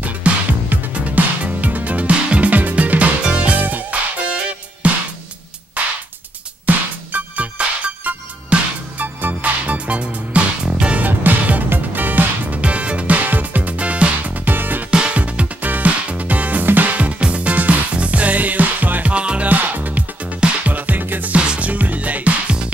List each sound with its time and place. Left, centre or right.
0.0 s music: right
14.9 s music: centre